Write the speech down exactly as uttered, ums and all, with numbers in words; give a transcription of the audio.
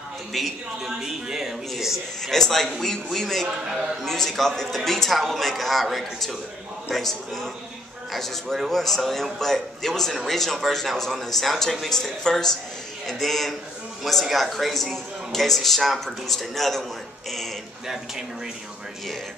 The beat? The beat, yeah. We Yeah. just It's like we, we make music off, if the beat's hot, we'll make a hot record to it, basically. That's just what it was. So then, but it was an original version that was on the Soundcheck mixtape first, and then once it got crazy, Case and Shine produced another one, and that became the radio version. Yeah.